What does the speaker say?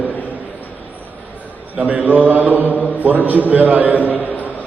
நம்ம எல்லோராலும் புரட்சி பேராயர்.